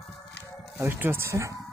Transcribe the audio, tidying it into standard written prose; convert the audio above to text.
আরেকটু আছে।